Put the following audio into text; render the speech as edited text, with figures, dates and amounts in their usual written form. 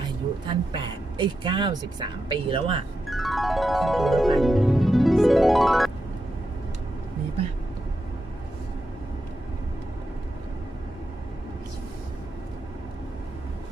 อายุท่าน8เอ้ย93 ปีแล้วอะ คิดดูแล้วกัน มีปะ